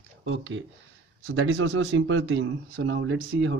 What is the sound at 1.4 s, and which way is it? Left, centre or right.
Speech, right.